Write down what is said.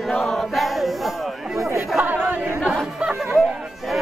Bello, Carolina.